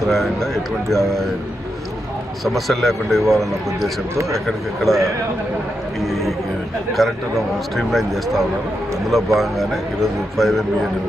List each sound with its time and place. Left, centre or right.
0.1 s a man's voice: centre
2.4 s a man's voice: centre
4.1 s a man's voice: right
4.4 s a man's voice: centre